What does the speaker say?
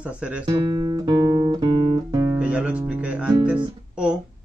Hacer esto, que ya lo expliqué antes, o